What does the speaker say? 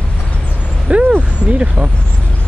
Ooh, beautiful.